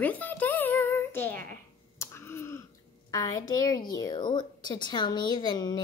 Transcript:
Truth or dare? Dare. I dare you to tell me the